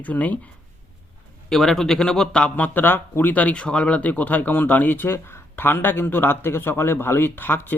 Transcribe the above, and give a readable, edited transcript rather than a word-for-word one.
কিছু নেই। এবার একটু দেখে নেব তাপমাত্রা 20 তারিখ সকালবেলাতে কোথায় কেমন দাঁড়িয়েছে। ঠান্ডা কিন্তু রাত থেকে সকালে ভালোই থাকছে।